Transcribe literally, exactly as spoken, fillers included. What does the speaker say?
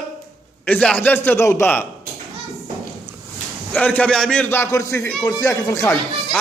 إذا أحدثت ضوضاء. اركب يا أمير، ضع كرسي كرسيك في الخلف.